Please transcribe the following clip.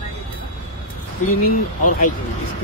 Cleaning और hygiene.